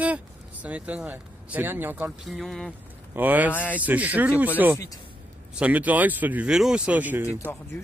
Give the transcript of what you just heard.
Ça m'étonnerait. Regarde, il y a encore le pignon. Ouais, c'est chelou ça. Ça m'étonnerait que ce soit du vélo ça. Il était tordu.